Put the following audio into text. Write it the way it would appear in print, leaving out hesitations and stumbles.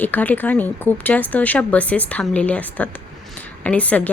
एका ठिकाणी खूप जास्त अशा बसेस थांबलेल्या असतात आणि सगळ्या.